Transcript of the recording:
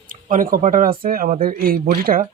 অনেক অপারেটর আছে আমাদের এই বডিটা।